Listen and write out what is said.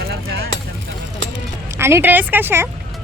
आणि ड्रेस कसे आहे?